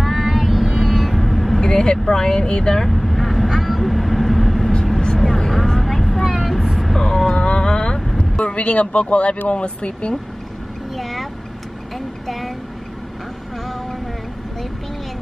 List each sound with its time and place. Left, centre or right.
0.0 s music: centre
0.3 s vehicle: centre
1.6 s speech: left
2.8 s vehicle: centre
7.0 s vehicle: centre
7.3 s a sound: left
8.2 s speech: left
11.0 s vehicle: centre